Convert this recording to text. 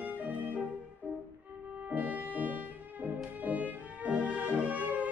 (no speech)